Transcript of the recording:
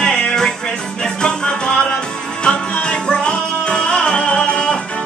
Merry Christmas from the bottom of my bra.